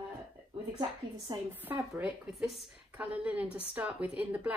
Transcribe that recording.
with exactly the same fabric, with this colour linen to start with in the black.